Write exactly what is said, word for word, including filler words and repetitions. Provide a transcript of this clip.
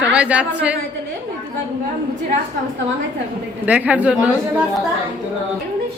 সবাই যাচ্ছে দেখার জন্য।